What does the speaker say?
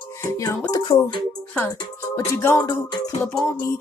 Yeah, I'm with the crew, huh? What you gonna do? Pull up on me.